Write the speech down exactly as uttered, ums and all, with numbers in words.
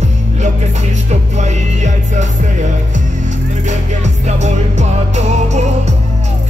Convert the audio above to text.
Легкость, чтоб твои яйца стоять. Мы бегали с тобой по дому.